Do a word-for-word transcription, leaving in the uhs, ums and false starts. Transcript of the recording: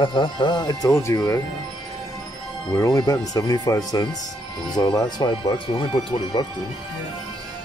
I told you, eh? We're only betting seventy-five cents. It was our last five bucks. We only put twenty bucks in. Yeah.